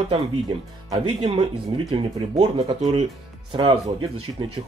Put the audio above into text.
Там видим? А видим мы измерительный прибор, на который сразу одет защитный чехол.